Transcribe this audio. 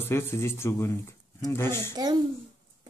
Остается здесь треугольник. Дальше.